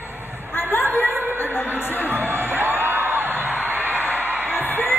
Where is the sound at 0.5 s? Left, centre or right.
Left.